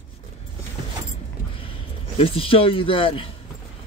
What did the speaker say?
Is to show you that.